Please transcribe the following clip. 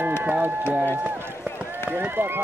Holy cow, Jess. Yeah, hit that.